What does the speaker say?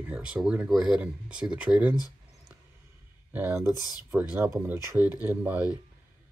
Here. So we're going to go ahead and see the trade-ins. And let's, for example, I'm going to trade in my